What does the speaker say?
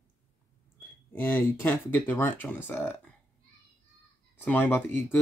And you can't forget the ranch on the side. Somebody about to eat good.